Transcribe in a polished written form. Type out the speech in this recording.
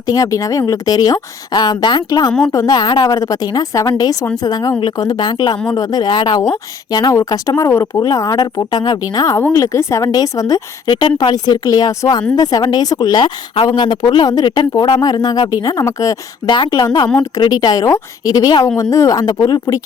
பார்த்தீங்க அப்படின்னாவே உங்களுக்கு தெரியும், பேங்க்கில் அமௌண்ட் வந்து ஆட் ஆகிறது பார்த்தீங்கன்னா 7 டேஸ் ஒன்ஸ் தாங்க உங்களுக்கு வந்து பேங்க்கில் அமௌண்ட் வந்து ஆட் ஆகும். ஏன்னா ஒரு கஸ்டமர் ஒரு பொருளை ஆர்டர் போட்டாங்க அப்படின்னா அவங்களுக்கு 7 டேஸ் வந்து ரிட்டர்ன் பாலிசி இருக்கு இல்லையா? ஸோ அந்த 7 டேஸுக்குள்ளே அவங்க அந்த பொருளை வந்து ரிட்டர்ன் போடாமல் இருந்தாங்க அப்படின்னா நமக்கு பேங்க்கில் வந்து அமௌண்ட் கிரெடிட் ஆயிரும். இதுவே அவங்க வந்து அந்த பொருள் பிடிக்கல.